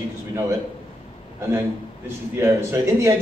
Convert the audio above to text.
because we know it. And then this is the area. So in the